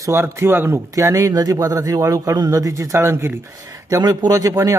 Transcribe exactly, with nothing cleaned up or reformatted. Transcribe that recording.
स्वार्थी वागणूक. त्याने नदीपात्रातील वाळू काढून नदीची चाळण केली. त्यामुळे पुराचे पाणी.